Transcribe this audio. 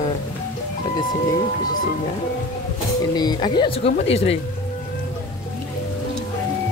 Di sini posisinya. Ini akhirnya cukup Yusri.